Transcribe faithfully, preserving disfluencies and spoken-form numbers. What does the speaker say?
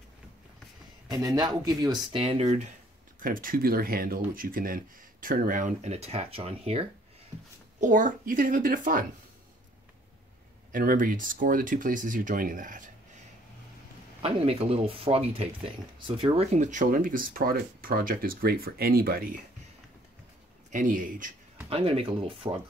And then that will give you a standard kind of tubular handle, which you can then turn around and attach on here. Or you can have a bit of fun. And remember, you'd score the two places you're joining that. I'm gonna make a little froggy type thing. So if you're working with children, because this product project is great for anybody, any age, I'm gonna make a little frog.